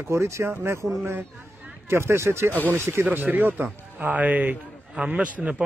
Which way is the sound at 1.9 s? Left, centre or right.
Right.